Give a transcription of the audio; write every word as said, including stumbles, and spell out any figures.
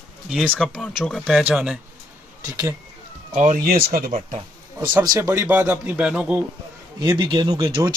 ये इसका पांचों का पहचान है, ठीक है। और ये इसका दुपट्टा। और सबसे बड़ी बात अपनी बहनों को ये भी कहूँ कि जो।